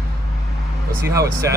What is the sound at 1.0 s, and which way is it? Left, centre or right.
Speech, centre.